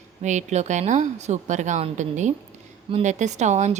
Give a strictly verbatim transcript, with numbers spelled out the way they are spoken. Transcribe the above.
వేటిలోకైనా సూపర్గా ఉంటుంది. ముందైతే స్టవ్ ఆన్.